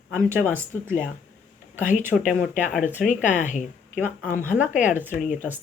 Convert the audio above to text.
आमच्या वास्तूतल्या काही छोट्या मोठ्या अडचणी काय आहेत किंवा आम्हाला काही अडचणी येत असतील.